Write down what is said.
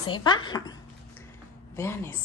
Se bajan. Vean eso.